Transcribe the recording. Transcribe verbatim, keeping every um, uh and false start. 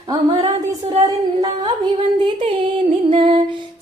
ಅಮರಾದಿ ಸುರರಿಂದ ಅಭಿವಂದಿತೆ ನಿನ್ನ.